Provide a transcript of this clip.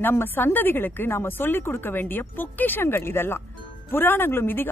நம்ம சந்ததிகளுக்கு நாம சொல்லிக் கொடுக்க வேண்டிய பொக்கிஷங்கள் இதெல்லாம். புராணங்களும்.